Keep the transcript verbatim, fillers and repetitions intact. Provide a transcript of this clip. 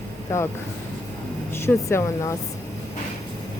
Так, що це у нас?